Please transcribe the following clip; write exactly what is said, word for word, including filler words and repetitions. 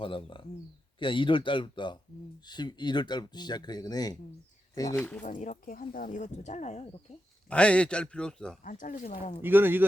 하다구나. 음. 그냥 일월 달부터 음. 십일월 달부터 음. 시작해 그네. 음. 그러니까 이거 이건 이렇게 한 다음에 이것도 잘라요, 이렇게? 아예 짤 필요 없어. 안 자르지 말라는. 이거는 이거.